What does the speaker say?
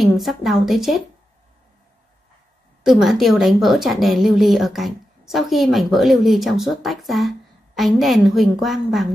Mình sắp đau tới chết. Tư Mã Tiêu đánh vỡ chạn đèn lưu ly ở cạnh, sau khi mảnh vỡ lưu ly trong suốt tách ra, ánh đèn huỳnh quang vàng.